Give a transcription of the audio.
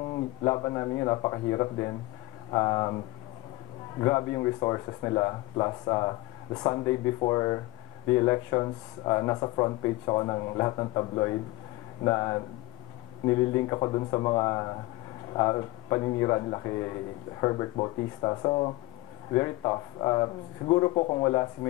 Laban namin yun, napakahirap din. Grabe yung resources nila. Plus, the Sunday before the elections, nasa front page ako ng lahat ng tabloid na nililink ako dun sa mga paninira nila kay Herbert Bautista. So, very tough. Siguro po kung wala si